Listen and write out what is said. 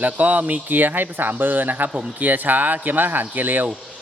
แล้วก็มีเกียร์ให้3เบอร์นะครับผมเกียร์ช้าเกียร์มาตรฐานเกียร์เร็ว